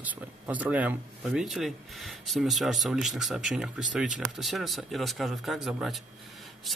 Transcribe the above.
Поздравляем победителей, с ними свяжутся в личных сообщениях представители автосервиса и расскажут, как забрать.